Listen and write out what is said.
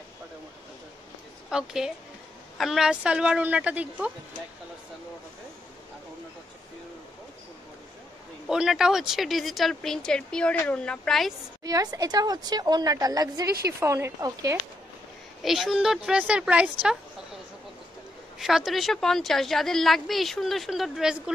ওকে, আমরা সালোয়ার ওড়নাটা দেখব। ওড়নাটা হচ্ছে ডিজিটাল প্রিন্টের পিওরের ওড়না। প্রাইস ভিউয়ার্স, এটা হচ্ছে ওড়নাটা লাক্সারি শিফনের। ওকে, এই সুন্দর ড্রেসের প্রাইসটা 1750। যাদের লাগবে এই সুন্দর সুন্দর ড্রেসগুলো।